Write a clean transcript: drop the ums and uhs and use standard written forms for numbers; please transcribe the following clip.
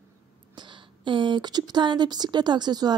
Küçük bir tane de bisiklet aksesuarı.